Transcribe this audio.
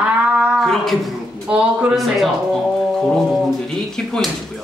그렇게 부르고 그렇네요. 있어서 그런 부분들이 키포인트고요.